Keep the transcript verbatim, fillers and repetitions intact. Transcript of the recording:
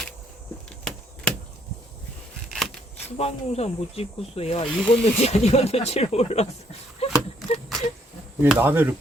수박 농사 못 짓고서 얘가 익었는지 안 익었는지를 몰랐어. 이게 라벨을.